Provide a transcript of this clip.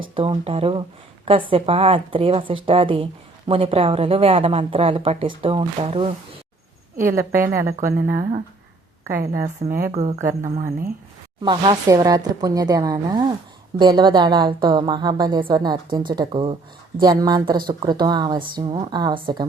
ఉంటారు. కశ్యప, అత్రి, వశిష్ఠాది ముని ప్రవరులు వేద మంత్రాలు పఠిస్తూ ఉంటారు. ఇలపై నెలకొనిన కైలాసమే గోకర్ణము అని. మహాశివరాత్రి పుణ్యదినాన బిల్వదళాలతో మహాబలేశ్వరుని అర్చించుటకు జన్మాంతర సుకృతం ఆవశ్యకము.